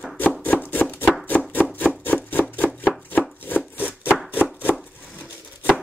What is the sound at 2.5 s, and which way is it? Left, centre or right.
Chopping, left.